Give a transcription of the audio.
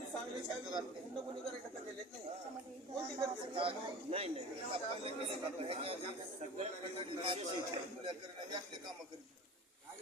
सांगण्याच्या पूर्ण गुन्हेगार ढकललेले आहेत नाही. कोणती करते? नाही नाही, सगळ्या. असले कामं करीत.